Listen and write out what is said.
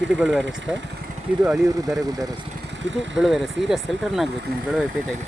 ಇದು ಬೆಳುವಾಯಿ ರಸ್ತೆ, ಇದು ಅಳಿಯೂರು ದರೆಗುಡ್ಡ ರಸ್ತೆ, ಇದು ಬೆಳುವಾಯಿ ರಸ್ತೆ. ಈ ರಸ್ತೆಯಲ್ಲಿ ಟರ್ನ್ ಆಗಬೇಕು ನೀವು ಬೆಳುವಾಯಿ ಪೇಟೆಗೆ.